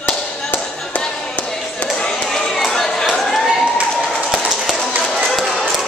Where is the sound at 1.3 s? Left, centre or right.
Centre.